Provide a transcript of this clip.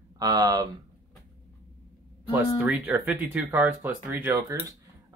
Plus 3 or 52 cards plus 3 jokers.